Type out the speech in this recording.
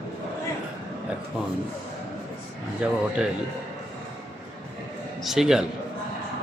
এখন যাব hotel seagull.